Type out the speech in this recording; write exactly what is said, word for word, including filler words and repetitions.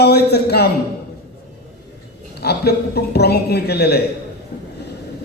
लावायचं काम आपल्या कुटुंब प्रमुखने केलेलं आहे.